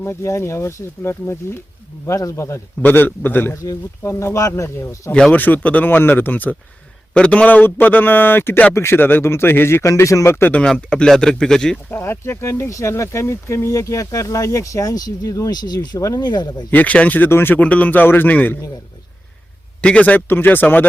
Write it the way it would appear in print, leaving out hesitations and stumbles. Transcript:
मध्ये आणि या वर्षी प्लॉटमध्ये बराच बदल आहे. बदल बदल आहे. म्हणजे उत्पन्न वाढणार आहे यावर्षी. यावर्षी उत्पादन वाढणार आहे तुमचं. बरं, तुम्हाला उत्पादन किती अपेक्षित आहे आता? तुमचं हे जी कंडिशन बघताय तुम्ही आपल्या अद्रक पिकाची. आता आजच्या कंडिशनला कमीत कमी एक एकरला 180 ते 200च्या हिशोबाने निघायला पाहिजे. 180 ते 200 क्विंटल तुमचं अवरेज निघेल. निघायला पाहिजे. ठीक आहे साहेब, तुमच्या समाधान.